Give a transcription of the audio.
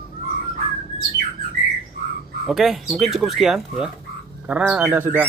Oke, mungkin cukup sekian ya. Karena Anda sudah